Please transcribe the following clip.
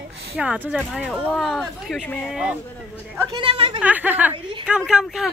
Yeah, 正在拍啊！哇，huge man. Okay, never mind. Come, come, come.